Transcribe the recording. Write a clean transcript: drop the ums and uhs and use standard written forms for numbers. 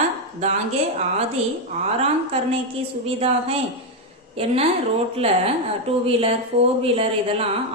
தாங்கே ஆதி ஆராம் கர்னே கி Suvidha high. என்ன, ரோட்டில் 2 wheeler 4 wheeler இதெல்லாம்.